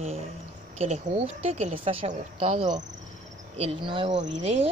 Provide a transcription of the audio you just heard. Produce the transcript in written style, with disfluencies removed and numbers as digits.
Que les guste, que les haya gustado el nuevo video.